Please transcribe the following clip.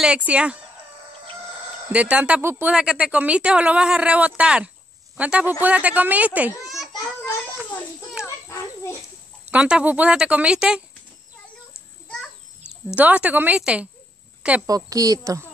Alexia, de tanta pupusa que te comiste o lo vas a rebotar. ¿Cuántas pupusas te comiste? ¿Cuántas pupusas te comiste? Dos te comiste. Qué poquito.